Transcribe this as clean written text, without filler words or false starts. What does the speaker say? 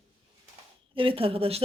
Evet arkadaşlar.